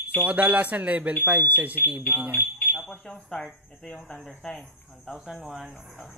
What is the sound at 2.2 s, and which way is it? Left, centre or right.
Speech, right.